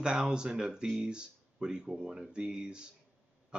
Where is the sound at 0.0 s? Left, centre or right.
Centre.